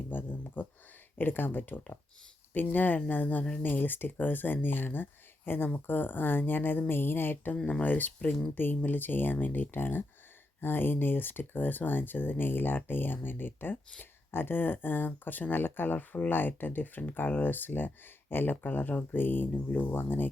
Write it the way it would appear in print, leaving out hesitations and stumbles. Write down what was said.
അത് നമുക്ക് എടുക്കാൻ പറ്റും കേട്ടോ. പിന്നെ വരുന്നതെന്ന് പറഞ്ഞാൽ നെയിൽ സ്റ്റിക്കേഴ്സ് തന്നെയാണ്. ഇത് നമുക്ക് ഞാനത് മെയിനായിട്ടും നമ്മളൊരു സ്പ്രിങ് തീമിൽ ചെയ്യാൻ വേണ്ടിയിട്ടാണ് ഈ നെയിൽ സ്റ്റിക്കേഴ്സ് വാങ്ങിച്ചത്, നെയിൽ ആർട്ട് ചെയ്യാൻ വേണ്ടിയിട്ട്. അത് കുറച്ച് നല്ല കളർഫുള്ളായിട്ട് ഡിഫറെൻറ്റ് കളേഴ്സിൽ യെല്ലോ കളറോ ഗ്രീൻ, ബ്ലൂ അങ്ങനെ.